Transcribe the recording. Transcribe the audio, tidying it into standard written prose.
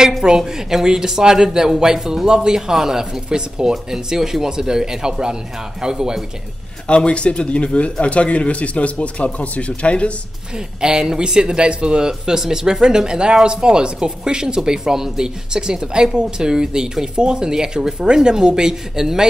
April, and we decided that we'll wait for the lovely Hana from Queer Support and see what she wants to do and help her out in however way we can. We accepted the Otago University Snowsports Club constitutional changes. And we set the dates for the first semester referendum, and they are as follows. The call for questions will be from the 16th of April to the 24th, and the actual referendum will be in May.